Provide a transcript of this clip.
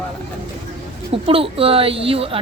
అంతే. ఇప్పుడు ఈ